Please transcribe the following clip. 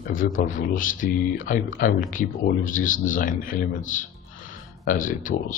Vapor velocity. I will keep all of these design elements as it was.